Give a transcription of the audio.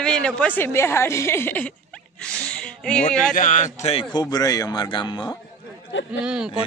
ને પછી બેહાડી. મોટી જ આંખ થઈ ખૂબ રહી અમારા ગામમાં.